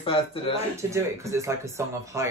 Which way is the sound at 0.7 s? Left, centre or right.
Centre.